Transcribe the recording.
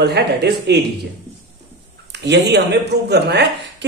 है, that is AD के। यही हमें प्रूव करना है कि।